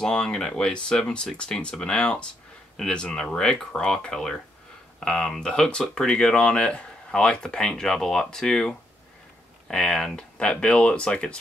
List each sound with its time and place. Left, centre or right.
0.0 s speech: centre